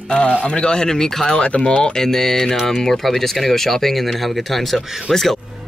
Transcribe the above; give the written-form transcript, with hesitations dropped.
I'm going to go ahead and meet Kyle at the mall, and then we're probably just going to go shopping and then have a good time. So let's go.